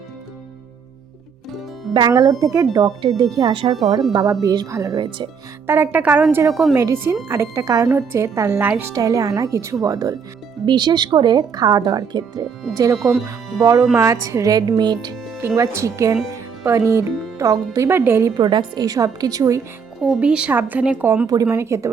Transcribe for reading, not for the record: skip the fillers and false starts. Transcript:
ব্যাঙ্গালোর থেকে ডক্টর দেখিয়ে আসার পর বাবা বেশ ভালো রয়েছে। তার একটা কারণ যেরকম মেডিসিন, আরেকটা কারণ হচ্ছে তার লাইফস্টাইলে আনা কিছু বদল, বিশেষ করে খাওয়া দাওয়ার ক্ষেত্রে, যেরকম বড় মাছ, রেড মিট কিংবা চিকেন, পনির, টক দই বা ডেয়ারি প্রোডাক্টস, এই সব কিছুই খুবই সাবধানে কম পরিমাণে খেতে।